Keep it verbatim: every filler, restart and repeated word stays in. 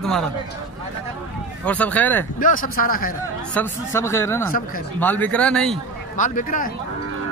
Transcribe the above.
तुम्हारा? और सब खैर है? सब सारा खैर है। सब सब खैर है ना? सब खैर। माल बिक रहा है नहीं? माल बिक रहा है।